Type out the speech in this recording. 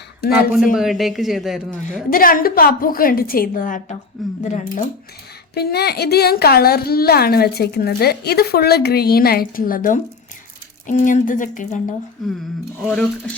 പാപ്പുവിന്റെ ബർത്ത്ഡേക്ക് ചെയ്തായിരുന്നു അത്. ഇത് രണ്ടും പാപ്പുക്ക് വേണ്ടി ചെയ്തതാട്ടോ, ഇത് രണ്ടും. പിന്നെ ഇത് ഞാൻ കളറിലാണ് വെച്ചേക്കുന്നത്. ഇത് ഫുള്ള് ഗ്രീൻ ആയിട്ടുള്ളതും ഇങ്ങനത്തതൊക്കെ കണ്ടോ. ഓരോ.